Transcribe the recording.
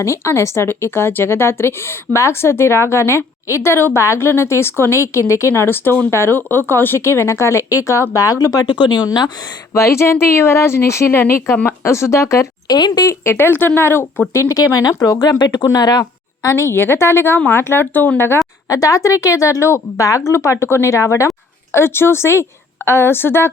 అని అనేస్తాడు. ఇక జగదాత్రి బ్యాగ్ సర్ది రాగానే ఇద్దరు బ్యాగ్లను తీసుకొని కిందికి నడుస్తూ ఉంటారు కౌశికి వెనకాలే. ఇక బ్యాగ్లు పట్టుకొని ఉన్న వైజయంతి, యువరాజ్, నిషిలని సుధాకర్ ఏంటి ఎటెళ్తున్నారు, పుట్టింటికి ఏమైనా ప్రోగ్రాం పెట్టుకున్నారా అని ఎగతాళిగా మాట్లాడుతూ ఉండగా దాత్రి కేదార్లు బ్యాగ్లు పట్టుకొని రావడం చూసి సుధాకర్.